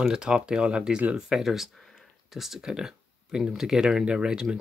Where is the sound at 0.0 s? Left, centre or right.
Centre.